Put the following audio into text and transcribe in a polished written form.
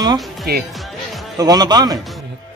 কি? তই গম নাপাৱ নে?